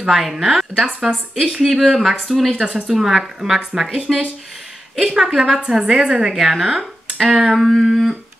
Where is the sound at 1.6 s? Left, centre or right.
Centre.